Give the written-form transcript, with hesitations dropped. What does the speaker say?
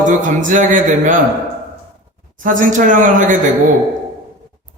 모두 감지하게 되면 사진 촬영을 하게 되고.